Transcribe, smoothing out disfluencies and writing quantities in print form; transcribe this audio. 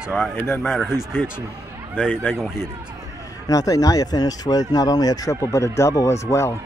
So it doesn't matter who's pitching, they going to hit it. And I think Niyah finished with not only a triple, but a double as well.